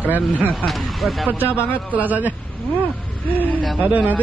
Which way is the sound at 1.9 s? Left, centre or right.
Right.